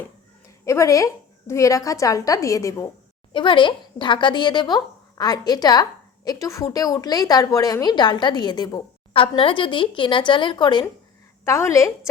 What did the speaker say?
এবারে ধুয়ে রাখা চালটা দিয়ে দেব। এবারে ঢাকা দিয়ে দেব, আর এটা একটু ফুটে উঠলেই তারপরে আমি ডালটা দিয়ে দেব। আপনারা যদি কেনা চালের করেন তাহলে।